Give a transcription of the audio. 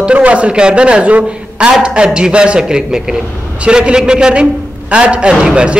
وصل کردن از او add a device کلیک می‌کنیم. چرا کلیک می‌کردیم؟ Add a device.